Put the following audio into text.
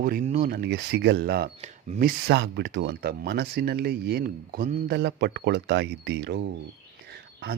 ಇನ್ನೂ ನನಗೆ ಸಿಗಲ್ಲ, ಮಿಸ್ ಆಗಿಬಿಡ್ತು ಅಂತ ಮನಸ್ಸಿನಲ್ಲೇ ಏನು ಗೊಂದಲ ಪಟ್ಕೊಳ್ತಾ ಇದ್ದೀರೋ.